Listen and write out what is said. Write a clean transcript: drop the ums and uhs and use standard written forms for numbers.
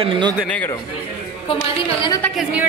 Venirnos de negro. ¿Cómo así? No se nota que es mi